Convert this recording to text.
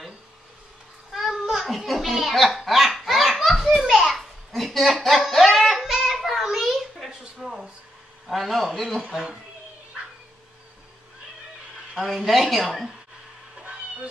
Extra smalls. I know. They look like. I mean, damn.